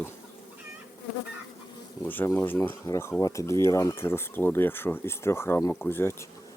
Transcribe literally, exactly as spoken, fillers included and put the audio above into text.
Вже можна рахувати дві рамки розплоду, якщо із трьох рамок взяти.